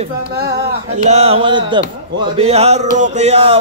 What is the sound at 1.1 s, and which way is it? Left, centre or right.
Music, centre.